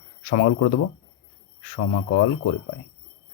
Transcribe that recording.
সমাকল করে দেবো, সমাকল করে পাই।